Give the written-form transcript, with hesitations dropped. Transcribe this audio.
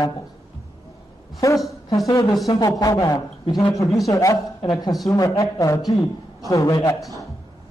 Examples. First, consider this simple program between a producer F and a consumer G to the array X.